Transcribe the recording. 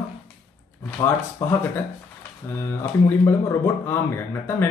Parts පහකට. අපි මුලින් බලමු රොබොට් ආම් එකක් නැත්නම්.